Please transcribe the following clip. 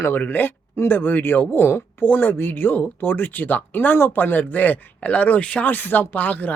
அவர்களே, இந்த வீடியோவும் போன வீடியோ தொடர்ச்சி தான். என்னங்க பண்ணுறது, எல்லோரும் ஷார்ட்ஸ் தான் பார்க்குறாங்க.